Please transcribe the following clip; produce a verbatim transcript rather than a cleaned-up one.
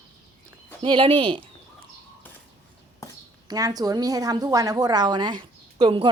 นี่แล้วนี่ งานสวนมีให้ทำทุกวันนะพวกเรานะ กลุ่มคน